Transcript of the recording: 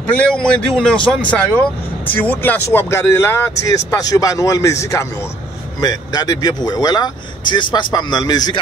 Raple w mwen di w nan zòn sa yo, ti wout la si w ap gade la, ti espas yo ba nou an l mezi kamyon an. Men, gade byen pou wè. Wè la, ti espas pa m nan l mezi.